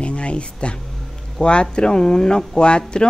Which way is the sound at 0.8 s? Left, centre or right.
Centre.